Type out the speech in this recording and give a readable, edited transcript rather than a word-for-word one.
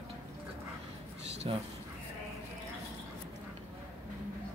Stuff.